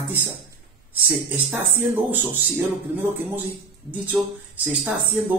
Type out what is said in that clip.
Se está haciendo uso, sí, es lo primero que hemos dicho, se está haciendo.